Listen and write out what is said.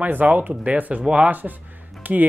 Mais alto dessas borrachas, que